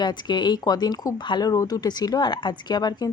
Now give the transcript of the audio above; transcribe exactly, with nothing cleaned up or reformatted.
আজকে এই কদিন খুব ভালো রোদ উঠেছিল, আর আজকে আবার কিন্তু।